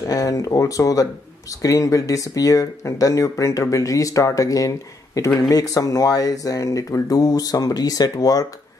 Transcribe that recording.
And also the screen will disappear, and then your printer will restart again. It will make some noise and it will do some reset work.